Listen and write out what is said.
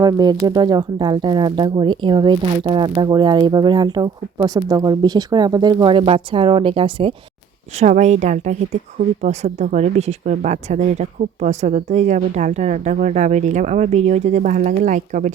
আমার মেয়ের জন্য যখন ডালটা রান্না করি এভাবেই ডালটা রান্না করি, আর এভাবে ডালটাও খুব পছন্দ করে। বিশেষ করে আমাদের ঘরে বাচ্চা আরও অনেক আছে, সবাই এই ডালটা খেতে খুবই পছন্দ করে, বিশেষ করে বাচ্চাদের এটা খুব পছন্দ। তো এই যে আমি ডালটা রান্না করে নামিয়ে নিলাম। আমার ভিডিও যদি ভালো লাগে লাইক কমেন্ট।